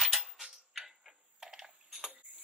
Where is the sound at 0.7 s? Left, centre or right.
Centre.